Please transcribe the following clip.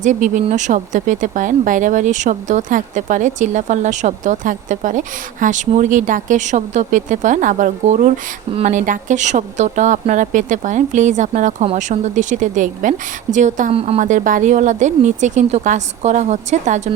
যে বিভিন্ন শব্দ পেতে পারেন, বাইরে বাড়ির শব্দও থাকতে পারে, চিল্লাপাল্লার শব্দও থাকতে পারে, হাঁস মুরগি ডাকের শব্দ পেতে পারেন, আবার গরুর মানে ডাকের শব্দটাও আপনারা পেতে পারেন। প্লিজ আপনারা ক্ষমা সুন্দর দৃষ্টিতে দেখবেন, যেহেতু আমাদের বাড়িওয়ালাদের নিচে কিন্তু কাজ করা হচ্ছে, তার জন্য।